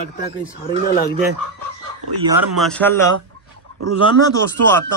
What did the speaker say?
लगता है कहीं सारे ना लग जाए। ओ यार, माशाल्लाह, रोजाना दोस्तों आता।